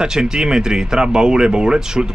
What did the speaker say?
Centimetri tra baule e baule.